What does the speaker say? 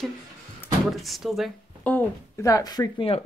But it's still there. Oh, that freaked me out.